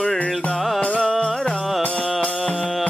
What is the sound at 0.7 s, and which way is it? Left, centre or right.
Music, left.